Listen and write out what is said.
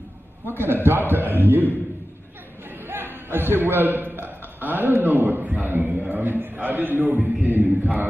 What kind of doctor are you? I said, well, I don't know what kind I am. I didn't know we came in kind.